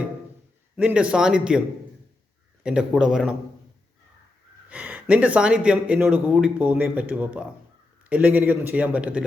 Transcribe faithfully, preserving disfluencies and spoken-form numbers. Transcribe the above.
നിന്റെ സാന്നിധ്യം എന്റെ കൂടെ വരണം. നിന്റെ സാന്നിധ്യം എന്നോട് കൂടി പോകുന്നേ പറ്റൂ പപ്പ. ഇല്ലെങ്കിൽ എനിക്കൊന്നും ചെയ്യാൻ പറ്റത്തില്ല.